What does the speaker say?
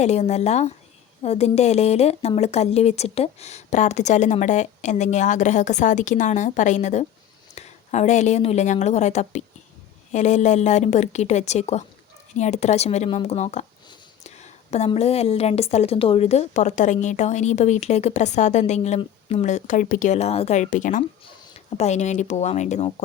ഇലയൊന്നുമല്ല, അതിന്റെ ഇലയിൽ നമ്മൾ കല്ല് വെച്ചിട്ട് പ്രാർത്ഥിച്ചാൽ നമ്മുടെ എന്തെങ്കിലും ആഗ്രഹമൊക്കെ സാധിക്കുമെന്നാണ് പറയുന്നത്. അവിടെ ഇലയൊന്നുമില്ല, ഞങ്ങൾ കുറേ തപ്പി. ഇലയെല്ലാം എല്ലാവരും പെറുക്കിയിട്ട് വെച്ചേക്കുവാ. ഇനി അടുത്ത പ്രാവശ്യം വരുമ്പോൾ നമുക്ക് നോക്കാം. അപ്പോൾ നമ്മൾ രണ്ട് സ്ഥലത്തും തൊഴുത് പുറത്തിറങ്ങിയിട്ടോ. ഇനിയിപ്പോൾ വീട്ടിലേക്ക് പ്രസാദം എന്തെങ്കിലും നമ്മൾ കഴിപ്പിക്കുമല്ലോ, അത് കഴിപ്പിക്കണം. അപ്പോൾ അതിന് വേണ്ടി പോകാൻ വേണ്ടി നോക്കുക.